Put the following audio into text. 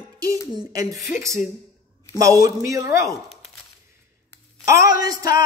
Eating and fixing my oatmeal wrong. All this time.